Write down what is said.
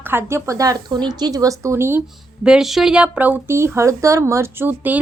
ખાદ્ય પદાર્થોની ચીજવસ્તુઓની ભેળસેળિયા પ્રવૃત્તિ, હળદર, મરચું, તેલ.